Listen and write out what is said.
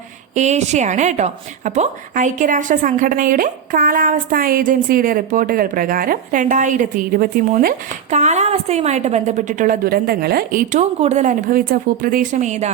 ഏഷ്യയാണ് കേട്ടോ. അപ്പോൾ ഐക്യരാഷ്ട്ര സംഘടനയുടെ കാലാവസ്ഥാ ഏജൻസിയുടെ റിപ്പോർട്ടുകൾ പ്രകാരം 2023 കാലാവസ്ഥയുമായിട്ട് ബന്ധപ്പെട്ടിട്ടുള്ള ദുരന്തങ്ങൾ ഏറ്റവും കൂടുതൽ അനുഭവിച്ച ഭൂപ്രദേശം ഏതാണ്?